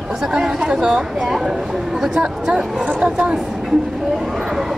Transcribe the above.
お魚が来たぞ。ここシャッターチャンス。